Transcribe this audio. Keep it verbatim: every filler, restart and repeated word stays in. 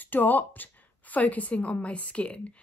Stopped focusing on my skin.